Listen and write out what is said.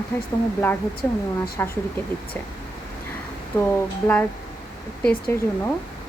28তম blood হচ্ছে উনি ওনার শাশুড়িকে দিচ্ছে। তো ব্লাড টেস্টের জন্য।